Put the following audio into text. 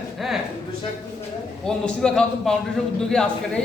হ্যাঁ, ও নসিবা খাতুন ফাউন্ডেশনের উদ্যোগে আজকের এই।